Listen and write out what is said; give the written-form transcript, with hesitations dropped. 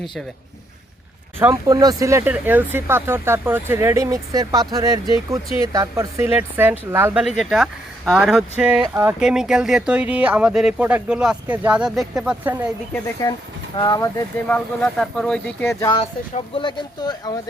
হিসেবে। সম্পূর্ণ সিলেটের এলসি পাথর, তারপর হচ্ছে রেডি মিক্সের পাথরের যেই কুচি, তারপর সিলেট স্যান্ড লালবালি যেটা, আর হচ্ছে কেমিক্যাল দিয়ে তৈরি আমাদের এই প্রোডাক্টগুলো। আজকে যা যা দেখতে পাচ্ছেন, এইদিকে দেখেন আমাদের যে মালগুলো, তারপর ওইদিকে যা আছে সবগুলো কিন্তু আমাদের।